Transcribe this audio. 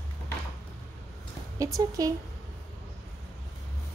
It's okay.